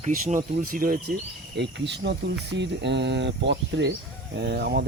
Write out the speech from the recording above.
কৃষ্ণ তুলসী রয়েছে। এই কৃষ্ণ তুলসীর পত্রে আমাদের।